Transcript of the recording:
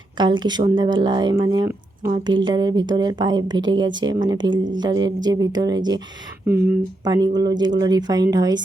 কালকে সন্ধ্যাবেলায় মানে আমার ফিল্টারের ভিতরের পাইপ ফেটে গেছে, মানে ফিল্টারের যে ভিতরে যে পানিগুলো যেগুলো রিফাইন্ড হয়।